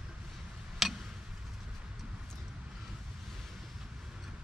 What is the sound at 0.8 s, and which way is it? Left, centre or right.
Tick-tock, centre.